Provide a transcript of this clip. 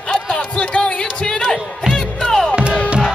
啊，打字杠一起来，ヒット。